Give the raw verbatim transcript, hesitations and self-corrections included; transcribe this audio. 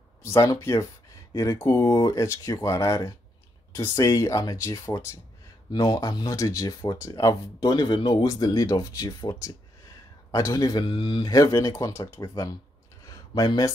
ZANU P F iri ku H Q kuHarare to say I'm a G forty. No, I'm not a G forty. I don't even know who's the leader of G forty. I don't even have any contact with them. My message.